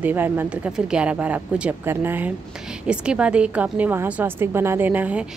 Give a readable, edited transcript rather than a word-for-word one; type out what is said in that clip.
मंत्र का फिर 11 बार आपको जप करना है। इसके बाद एक आपने वहाँ स्वास्तिक बना देना है।